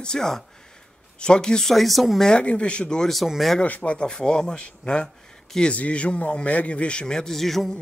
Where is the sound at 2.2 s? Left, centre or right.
Left.